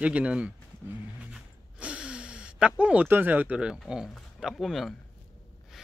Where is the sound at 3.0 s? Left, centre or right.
Right.